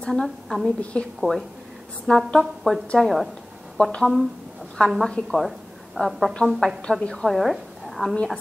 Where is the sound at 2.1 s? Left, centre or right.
Centre.